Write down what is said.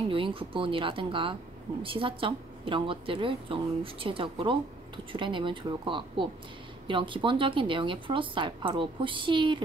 요인 구분이라든가 시사점 이런 것들을 좀 구체적으로 도출해내면 좋을 것 같고, 이런 기본적인 내용에 플러스 알파로 4C를